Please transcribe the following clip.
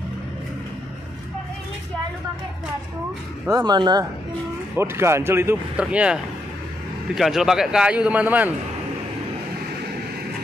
Ini dialu pakai batu. Hah, mana? Oh, diganjel itu truknya. Diganjel pakai kayu, teman-teman.